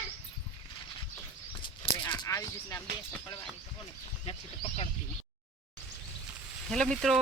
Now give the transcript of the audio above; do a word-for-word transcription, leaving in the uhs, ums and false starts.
હવે આ આવી રીતના બે પકડવાની તો કોને નથી તો પકડતી. હેલો મિત્રો.